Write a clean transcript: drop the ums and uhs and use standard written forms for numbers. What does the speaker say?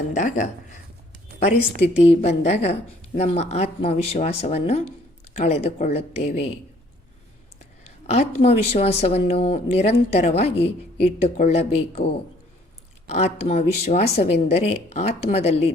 ಬಂದಾಗ, ಪರಿಸ್ಥಿತಿ ಬಂದಾಗ ನಮ್ಮ ಆತ್ಮವಿಶ್ವಾಸವನ್ನು ಕಳೆದುಕೊಳ್ಳುತ್ತೇವೆ. ಆತ್ಮವಿಶ್ವಾಸವನ್ನು ನಿರಂತರವಾಗಿ ಇಟ್ಟುಕೊಳ್ಳಬೇಕು. ಆತ್ಮವಿಶ್ವಾಸವೆಂದರೆ ಆತ್ಮದಲ್ಲಿ.